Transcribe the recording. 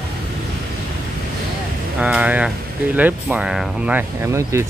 Cái clip mà hôm nay em nói chia.